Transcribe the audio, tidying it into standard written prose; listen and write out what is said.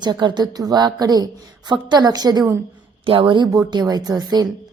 कर्तृत्वाकडे फक्त लक्ष देऊन त्यावरही बोट ठेवायचं असेल.